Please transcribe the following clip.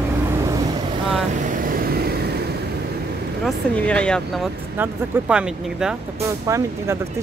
Просто невероятно. Вот надо такой памятник, да? Такой вот памятник надо в